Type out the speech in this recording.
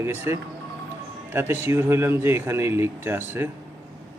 গেছে। তাতে শিওর হইলাম যে এখানে এই লিকটা আছে।